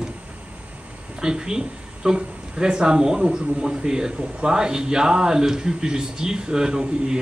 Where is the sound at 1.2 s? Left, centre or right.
Centre.